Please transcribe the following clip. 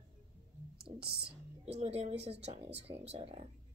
It literally says Johnny's Cream Soda.